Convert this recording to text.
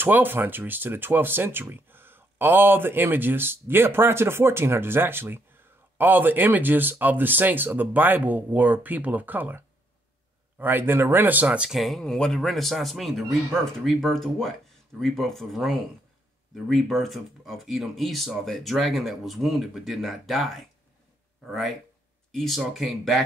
1200s to the 12th century, all the images, yeah, prior to the 1400s actually, all the images of the saints of the Bible were people of color. All right, then the Renaissance came. And what did Renaissance mean? The rebirth. The rebirth of what? The rebirth of Rome. The rebirth of Edom Esau, that dragon that was wounded but did not die. All right. Esau came back.